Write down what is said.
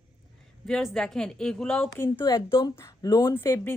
Viewers দেখেন, এগুলাও কিন্তু একদম লোন ফেব্রিক।